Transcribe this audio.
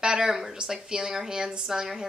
Better, and we're just like feeling our hands and smelling our hands.